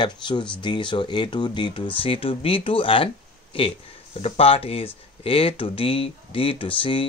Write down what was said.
Have choose D, so A to D to C to B to and A. So the part is A to D, D to C,